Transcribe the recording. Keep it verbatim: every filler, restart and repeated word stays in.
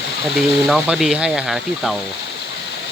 พอดีน้องพักดีให้อาหารพี่เต่า